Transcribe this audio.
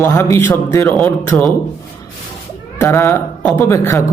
ওয়াহাবি শব্দের অর্থ তারা অপব্যাখ্যা।